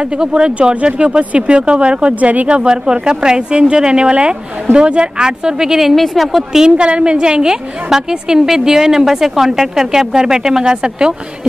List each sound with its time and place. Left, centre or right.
0.0 s a woman's voice: centre
6.8 s a woman's voice: centre